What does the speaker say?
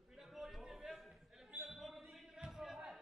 Skydda korgen, TB! Eller skydda korgen,